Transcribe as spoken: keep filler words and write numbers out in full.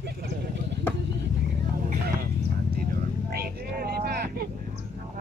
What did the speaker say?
Mati orang.